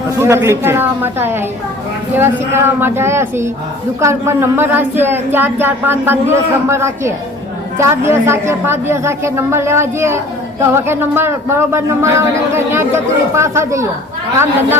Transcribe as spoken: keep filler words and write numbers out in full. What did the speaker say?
શું તકલીફ છે? કરાવવા માટે આવ્યા છીએ, કેવાયસી કરાવવા માટે આવ્યા છીએ. દુકાન પર નંબર રાખીએ, ચાર ચાર પાંચ પાંચ દિવસ નંબર રાખીએ, ચાર દિવસ રાખીએ, પાંચ દિવસ રાખીએ. નંબર લેવા જઈએ તો હવે કે નંબર બરોબર નંબર આવે ને કે ત્યાં જતું રહ્યું, પાછા જઈએ. કામ ધંધા.